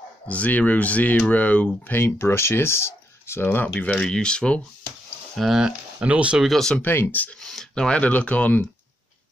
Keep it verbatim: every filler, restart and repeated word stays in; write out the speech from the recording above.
zero zero paint brushes, so that'll be very useful. Uh, and also we got some paints. Now I had a look on